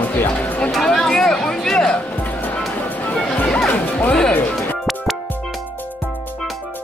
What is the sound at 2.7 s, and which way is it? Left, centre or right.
Music, left.